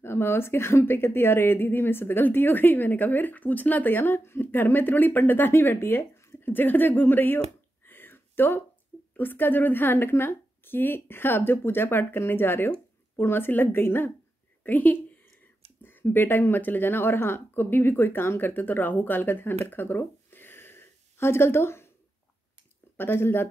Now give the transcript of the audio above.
अमावस के नाम पे कहती अरे दीदी मेरे से तो गलती हो गई। मैंने कहा फिर पूछना तो है ना, घर में इतनी बड़ी पंडितानी बैठी है, जगह जगह घूम रही हो, तो उसका जरूर ध्यान रखना कि आप जो पूजा पाठ करने जा रहे हो, पूर्णमासी लग गई ना, कहीं बेटाइम मत चले जाना। और हाँ, कभी भी कोई काम करते हो तो राहु काल का ध्यान रखा करो। आजकल तो पता चल जाता।